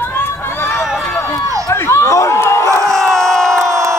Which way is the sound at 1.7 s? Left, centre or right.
Left.